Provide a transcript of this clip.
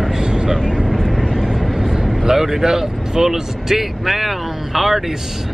So loaded up, full as a tick now on Hardee's.